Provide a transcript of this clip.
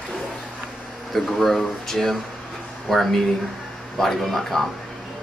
The Grove Gym, where I'm meeting BodyBuild.com.